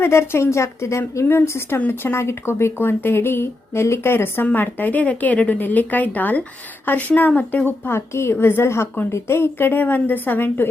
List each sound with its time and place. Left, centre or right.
0.0 s a woman's voice: left
7.9 s a woman's voice: left